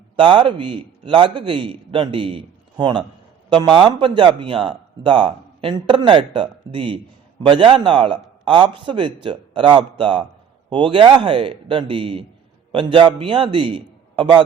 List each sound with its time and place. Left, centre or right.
0.2 s speech: centre